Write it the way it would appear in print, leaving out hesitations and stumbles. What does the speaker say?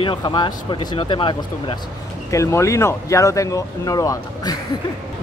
Jamás, porque si no te malacostumbras. Que el molino ya lo tengo, no lo haga.